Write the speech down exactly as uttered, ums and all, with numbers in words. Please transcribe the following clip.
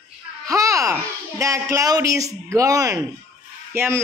Ha, the cloud is gone. M.